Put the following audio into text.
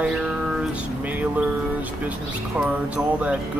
Flyers, mailers, business cards, all that good.